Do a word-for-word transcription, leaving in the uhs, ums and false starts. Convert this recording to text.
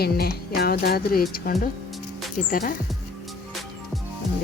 ಎಣ್ಣೆ ಯಾವುದಾದ್ರೂ ಹೆಚ್ಕೊಂಡು ಈ ಥರ ನೋಡಿ.